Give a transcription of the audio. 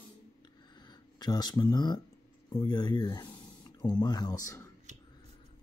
Josh Minott. What we got here? Oh, my house.